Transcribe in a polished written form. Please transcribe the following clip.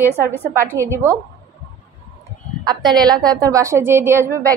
সার্ভিসে পাঠিয়ে দিব। আপনার এলাকায় আপনার বাসায় যেয়ে দিয়ে আসবে। ব্যাগ।